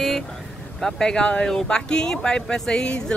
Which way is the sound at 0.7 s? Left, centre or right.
Centre.